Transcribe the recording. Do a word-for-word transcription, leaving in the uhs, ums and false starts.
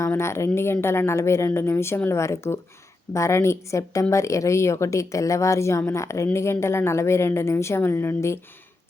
రెండు గంటల నలభై రెండు నిమిషముల వరకు. భరణి సెప్టెంబర్ ఇరవై ఒకటి తెల్లవారుజామున రెండు గంటల నలభై రెండు నిమిషముల నుండి.